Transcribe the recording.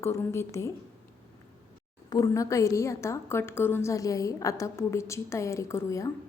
करून घेते. पूर्ण कैरी आता कट करून झाली आहे. आता पुढची तयारी करूया.